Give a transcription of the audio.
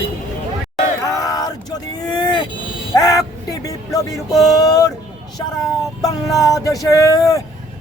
আর যদি একটি বিপ্লবীর উপর সারা বাংলাদেশে।